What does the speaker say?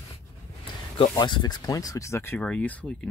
Got ISOFIX points, which is actually very useful. You can